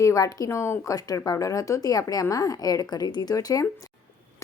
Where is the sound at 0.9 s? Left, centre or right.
Left.